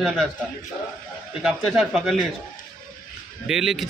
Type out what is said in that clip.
चल रहा है इसका। एक हफ्ते से आज पकड़ लिया इसको। डेली।